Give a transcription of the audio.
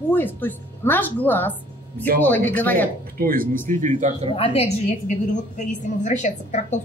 Поиск, то есть наш глаз, психологи говорят. Кто из мыслителей так трактует? Опять же, я тебе говорю, вот если мы возвращаться к трактовке.